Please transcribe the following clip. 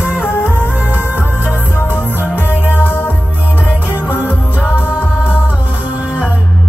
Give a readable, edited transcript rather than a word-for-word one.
어쩔 수 없어 내가 어른이 되길 먼저.